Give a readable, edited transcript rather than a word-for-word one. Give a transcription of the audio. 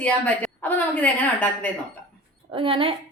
ചെയ്യാൻ പറ്റും. അപ്പോൾ നമുക്കിത് എങ്ങനെ ഉണ്ടാക്കുന്നതെന്ന് നോക്കാം. ഞാൻ.